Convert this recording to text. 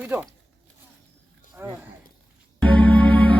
જો.